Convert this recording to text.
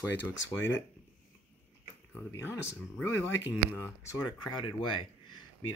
Way to explain it. Well, to be honest, I'm really liking the sort of crowded way. I mean,